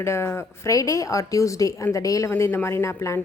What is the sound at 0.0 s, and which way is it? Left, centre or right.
Speech, left.